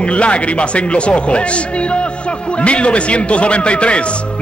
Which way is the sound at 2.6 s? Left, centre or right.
Left.